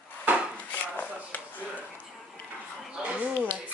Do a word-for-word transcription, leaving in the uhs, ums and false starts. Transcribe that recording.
Ooh, that's